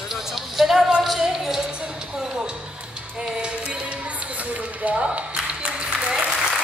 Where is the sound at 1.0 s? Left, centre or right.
Centre.